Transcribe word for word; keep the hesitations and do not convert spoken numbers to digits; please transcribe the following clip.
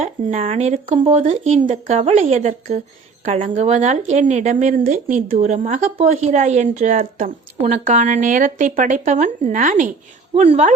நான் இருக்கும்போது இந்த கவலை எதற்கு? கலங்குவதால் என்னிடமிருந்து நீ தூரமாக போகிறாய் என்று அர்த்தம். உனக்கான நேரத்தை படைப்பவன் நானே. உன் வாழ்.